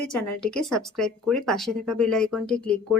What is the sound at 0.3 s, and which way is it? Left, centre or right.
Speech, centre.